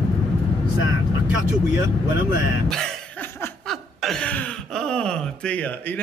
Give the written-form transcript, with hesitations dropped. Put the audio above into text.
Sound. I'll catch up with you when I'm there. Oh dear. You